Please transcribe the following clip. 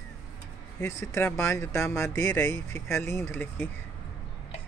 Esse trabalho da madeira aí fica lindo, olha aqui.